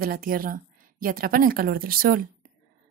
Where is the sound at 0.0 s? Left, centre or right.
Right.